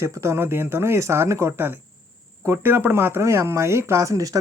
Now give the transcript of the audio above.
చెప్పుతోనో దేనితోనో ఈ సార్ని కొట్టాలి. కొట్టినప్పుడు మాత్రమే ఈ అమ్మాయి క్లాస్ని డిస్టర్బ్.